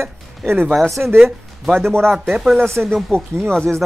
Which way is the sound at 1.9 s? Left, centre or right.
Right.